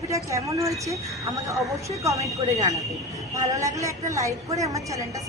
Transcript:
এটা কেমন হয়েছে আমাকে অবশ্যই কমেন্ট করে জানাবে। ভালো লাগলে একটা লাইক করে আমার চ্যানেলটা।